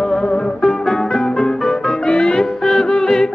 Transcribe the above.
Είσαι.